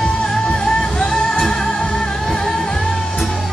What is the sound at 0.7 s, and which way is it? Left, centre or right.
Music, centre.